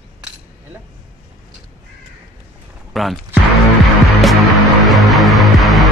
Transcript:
Run.